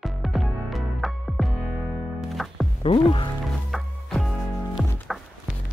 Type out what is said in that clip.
Ooh.